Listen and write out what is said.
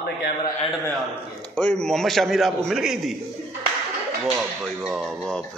आपने camera and में on किया। ओए मोहम्मद शामिर, आपको मिल गई थी? वाह भाई वाह, वाह।